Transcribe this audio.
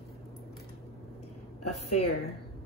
Affair.